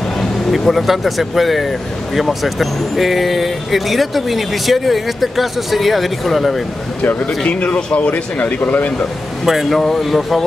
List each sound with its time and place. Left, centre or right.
0.5 s speech: centre
7.0 s speech: left
9.5 s speech: centre
9.8 s speech: centre